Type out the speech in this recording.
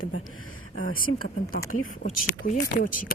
тебе. Сімка пентаклів очікує, ти очікуєш.